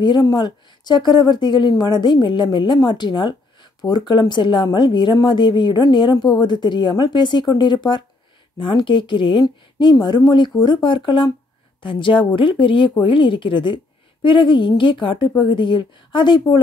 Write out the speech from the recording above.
வீரம்மாள் சக்கரவர்த்திகளின் மனதை மெல்ல மெல்ல மாற்றினாள். போர்க்களம் செல்லாமல் வீரமாதேவியுடன் நேரம் போவது தெரியாமல் பேசிக் கொண்டிருப்பார். நான் கேட்கிறேன், நீ மறுமொழி கூறு பார்க்கலாம். தஞ்சாவூரில் பெரிய கோயில் இருக்கிறது. பிறகு இங்கே காட்டுப்பகுதியில் அதை போல.